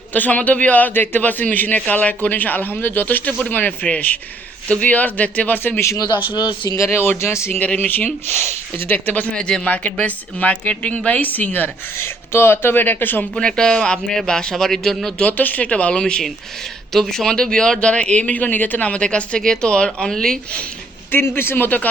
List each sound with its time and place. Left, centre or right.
0.1 s a man's voice: left
6.9 s speech: left
7.8 s a man's voice: left
9.3 s a woman's voice: centre
11.9 s speech: left
13.3 s speech: centre
15.2 s a woman's voice: left; by 20.4 s centre
21.1 s speech: left